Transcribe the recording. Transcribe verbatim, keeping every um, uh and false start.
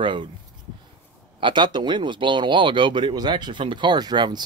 Road. I thought the wind was blowing a while ago, but it was actually from the cars driving.